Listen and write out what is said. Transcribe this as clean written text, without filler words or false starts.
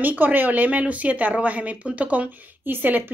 Mi correo leemelu7@gmail.com y se le